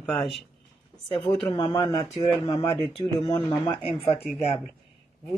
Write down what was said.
Page. C'est votre maman naturelle, maman de tout le monde, maman infatigable. Vous